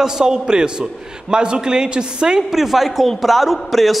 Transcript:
Só o preço, mas o cliente sempre vai comprar o preço.